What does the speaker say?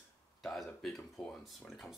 That has a big importance when it comes